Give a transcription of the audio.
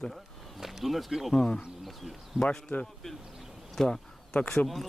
З Донецької області у нас є. Бачите, так. Так що.